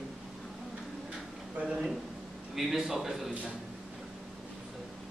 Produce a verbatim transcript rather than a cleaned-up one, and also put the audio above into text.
By the name? V B S Software Solution.